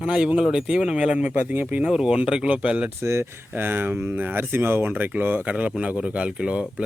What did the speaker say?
ஆனால் இவங்களுடைய தீவன மேலாண்மை பார்த்திங்க அப்படின்னா ஒரு 1.5 கிலோ பெல்லட்ஸு, அரிசி மாவு 1.5 கிலோ, கடலை புண்ணாக்கு ஒரு 1/4 கிலோ, ப்ளஸ்.